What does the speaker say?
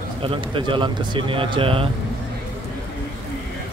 Sekarang kita jalan ke sini aja.